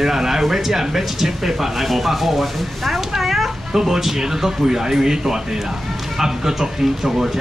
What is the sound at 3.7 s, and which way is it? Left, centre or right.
Speech, centre.